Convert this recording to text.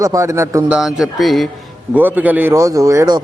పాడినట్టుందా అని చెప్పి గోపికలు ఈరోజు ఏడో.